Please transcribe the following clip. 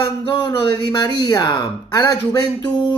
Abandono de Di María a la Juventus.